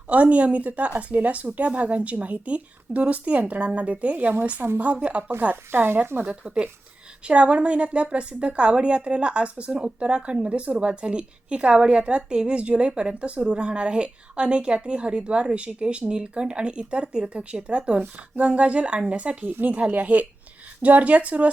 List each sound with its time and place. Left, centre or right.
0.1 s speech: right
5.3 s speech: right
5.7 s speech: right
6.4 s a woman's voice: right
19.9 s speech: right